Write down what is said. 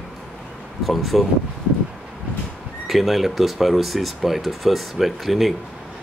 Confirmed canine leptospirosis by the first vet clinic.